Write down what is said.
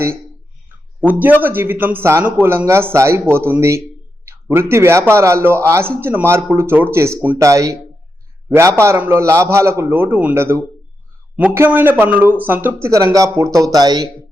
ఉద్యోగ జీవితం సానుకూలంగా సాగిపోతుంది. వృత్తి వ్యాపారాల్లో ఆశించిన మార్పులు చోటు చేసుకుంటాయి. వ్యాపారంలో లాభాలకు లోటు ఉండదు. ముఖ్యమైన పనులు సంతృప్తికరంగా పూర్తవుతాయి.